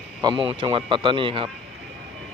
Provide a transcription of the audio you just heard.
ประมงจังหวัดปัตตานีครับ